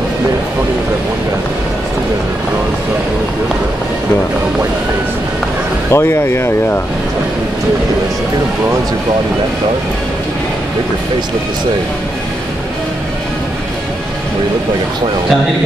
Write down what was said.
Made it funny is that one guy, those two guys are bronzed up really good, right? Yeah. Got a white face. Oh, yeah. It's like ridiculous. You're gonna bronze your body that dark, make your face look the same. Or you look like a clown. 자, 이렇게.